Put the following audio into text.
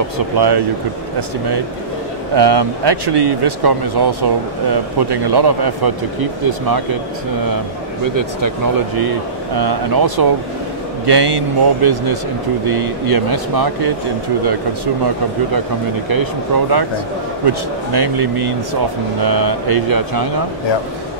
Supplier you could estimate. Actually, Viscom is also putting a lot of effort to keep this market with its technology and also gain more business into the EMS market, into the consumer computer communication products, which namely means often Asia, China. Yeah.